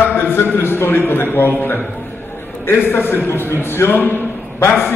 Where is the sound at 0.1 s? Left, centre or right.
Left.